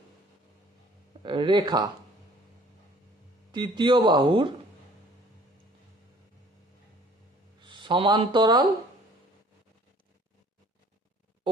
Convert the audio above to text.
রেখা তৃতীয় বাহুর সমান্তরাল।